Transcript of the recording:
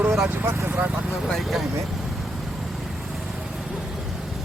रोडवर अजिबात कचरा टाकणार नाही, काही नाही.